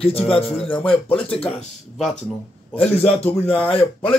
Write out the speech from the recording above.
Creative art fo nyinaa mo yɛ political. Yes, VAT no. Eliza Tom nyinaa yɛ political.